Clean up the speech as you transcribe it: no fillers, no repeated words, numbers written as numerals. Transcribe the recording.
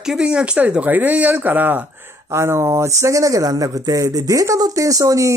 急便が来たりとかいろいろやるから、つなげなきゃなんなくて、で、データの転送に